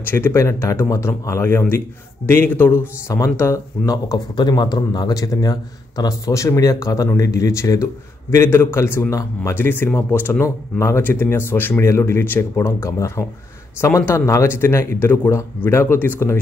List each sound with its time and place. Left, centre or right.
0.0 s speech: left
0.3 s speech: left
3.3 s speech: left
3.8 s a man's voice: left
9.1 s a man's voice: left
9.5 s speech: left
10.4 s speech: left
11.0 s speech: left